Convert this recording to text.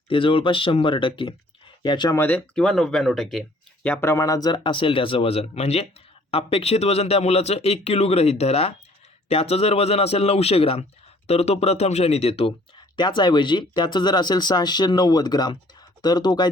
ते जवळपास 100% याच्यामध्ये किंवा 99% या प्रमाणात जर असेल त्याचं वजन, म्हणजे अपेक्षित वजन त्या मुलाचं 1 किलो गृहीत धरा, त्याचं जर वजन असेल 900 ग्राम तर तो प्रथम श्रेणीत येतो. त्याचऐवजी त्याचं जर असेल 690 ग्राम तर तो काय?